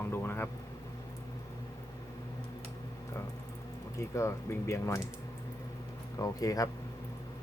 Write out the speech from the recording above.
องดูนะครับ ก็เมื่อกี้ก็เบี่ยงๆหน่อย ก็โอเคครับ